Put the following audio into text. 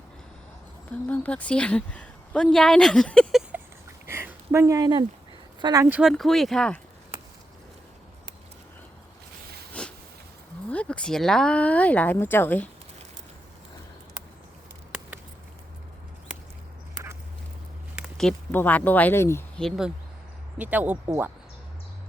เบิ่งเบิ่งผักเสี้ยน เบิ่งยายนั่น เบิ่งยายนั่น ฝรั่งชวนคุยค่ะ โอ้ย ผักเสี้ยนหลายหลายหมู่เจ้าเอ้ย เก็บบ่หวาดบ่ไหวเลยนี่ เห็นเบิ่ง มีแต่อวบๆ